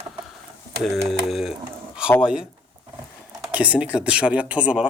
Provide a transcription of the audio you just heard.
Havayı kesinlikle dışarıya toz olarak.